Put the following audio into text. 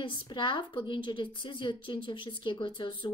Spraw, podjęcie decyzji, odcięcie wszystkiego, co złe.